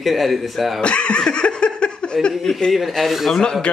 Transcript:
You can edit this out. And you can even edit this out. I'm not.